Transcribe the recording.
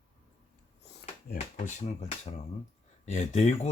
예, 보시는 것처럼 예, 네.